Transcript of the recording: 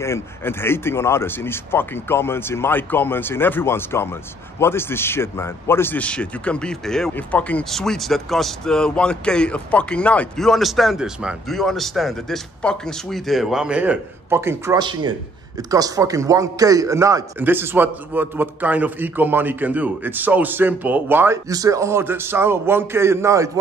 And hating on others in these fucking comments, in my comments, in everyone's comments. What is this shit, man? What is this shit? You can be here in fucking suites that cost 1K a fucking night. Do you understand this, man? Do you understand that this fucking suite here, where I'm here, fucking crushing it, it costs fucking 1K a night. And this is what kind of eco money can do. It's so simple. Why? You say, oh, that's 1K a night.